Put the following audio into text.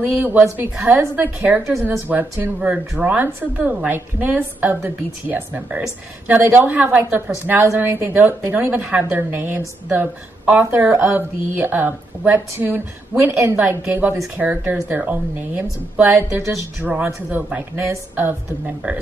Was because the characters in this webtoon were drawn to the likeness of the BTS members. Now, they don't have like their personalities or anything. They don't even have their names. The author of the webtoon went and like gave all these characters their own names, but they're just drawn to the likeness of the members.